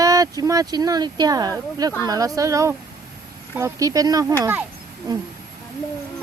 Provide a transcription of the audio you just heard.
Tsis muaj tsis noj li tiag, pliag kuv mam los xawb zaub los kib peb noj.